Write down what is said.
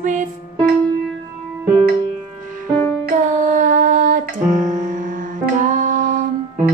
With da da da.